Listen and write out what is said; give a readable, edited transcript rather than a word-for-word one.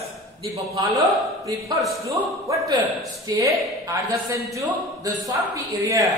The buffalo prefers to what? Stay adjacent to the swampy area.